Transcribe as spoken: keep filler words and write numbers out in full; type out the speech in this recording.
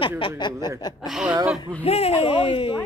Over there. Hello. Hey.